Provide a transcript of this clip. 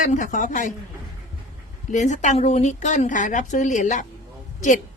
ลค่ะขออภัย เหรียญสตางค์รูนิกเกิลค่ะ รับซื้อเหรียญละ7